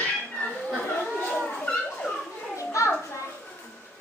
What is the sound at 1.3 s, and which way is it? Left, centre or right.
Dog, centre.